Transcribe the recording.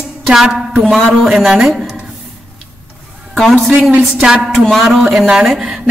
Start tomorrow എന്നാണ്. Counselling will start tomorrow എന്നാണ്.